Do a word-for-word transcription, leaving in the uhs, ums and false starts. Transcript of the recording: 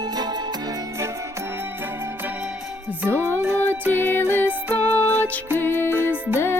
Золоті листочки з.